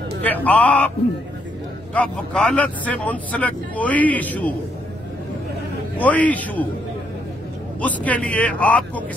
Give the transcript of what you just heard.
कि आप का वकालत से मुंसलिक कोई इशू उसके लिए आपको।